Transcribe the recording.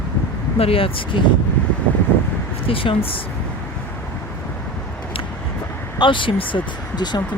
Mariacki w 1810.